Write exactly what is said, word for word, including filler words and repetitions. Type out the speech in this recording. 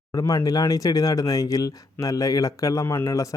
നമ്മൾ മണ്ണിലാണ് ഈ ചെടി നടുന്നതെങ്കിൽ നല്ല ഇളക്കമുള്ള മണ്ണുള്ള.